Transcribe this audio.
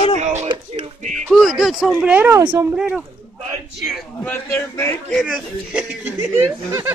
Know what you mean. Who, dude, sombrero, sombrero. But they're making a thing.